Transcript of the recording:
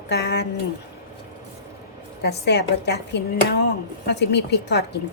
กัน แต่แซ่บบ่จ๊ะพี่น้องมันสิมีพริกทอดกิน